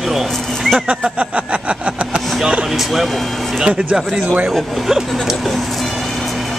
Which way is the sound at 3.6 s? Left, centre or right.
Centre.